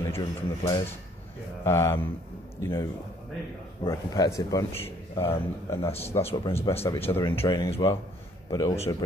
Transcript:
Driven from the players. You know, we're a competitive bunch, and that's what brings the best out of each other in training as well. But it also brings